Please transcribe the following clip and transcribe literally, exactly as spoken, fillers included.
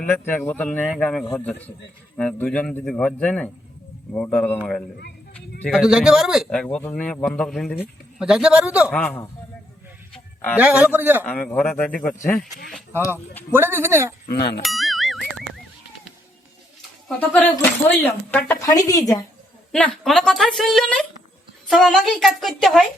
তুই এক বোতল নিয়ে গিয়ে আমি ঘর যাচ্ছি। না, দুজন যদি ঘর যায় না বউটার তোমাকে গাইল দেবে। ঠিক আছে, আর তুই যাইতে পারবি? এক বোতল নিয়ে বন্ধক দিন দিবি। যাইতে পারবি তো? হ্যাঁ হ্যাঁ আর যা, ভালো করে যা। আমি ঘরে রেডি করছি, হ্যাঁ? হ্যাঁ, পড়ে দিস না। না না। কত করে বললাম কাঠটা ফাড়ি দিয়ে যা, না কোনো কথাই শুনলো না, সব আমাকেই কাজ করতে হয়।